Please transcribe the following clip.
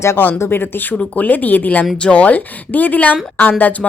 গন্ধ বেরোতে শুরু করলে দিয়ে দিলাম জল, দিয়ে দিলাম আন্দাজ।